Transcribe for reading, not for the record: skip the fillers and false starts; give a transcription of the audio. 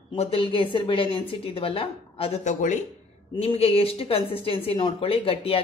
ಮೊದಲಿಗೆ ಹೆಸರುಬೇಳೆ ನೆನೆಸಿಟ್ಟಿದ್ವಲ್ಲ ಅದು ತಗೊಳ್ಳಿ. ನಿಮಗೆ ಎಷ್ಟು ಕನ್ಸಿಸ್ಟೆನ್ಸಿ ನೋಡ್ಕೊಳ್ಳಿ, ಗಟ್ಟಿಯಾಗಿ.